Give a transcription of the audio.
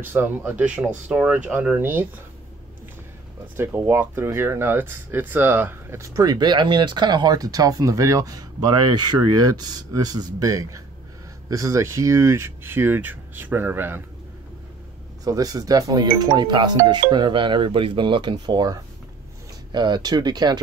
Some additional storage underneath. Let's take a walk through here. Now it's pretty big. I mean, it's kind of hard to tell from the video, but I assure you, this is big. This is a huge, huge Sprinter van. So this is definitely your 20 passenger Sprinter van everybody's been looking for. Two decanter.